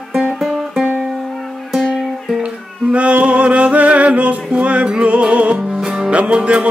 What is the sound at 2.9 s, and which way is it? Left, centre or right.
Music, right.